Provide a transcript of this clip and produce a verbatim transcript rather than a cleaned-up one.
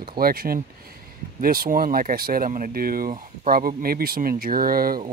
The collection. This one, like I said, I'm gonna do probably maybe some Endura.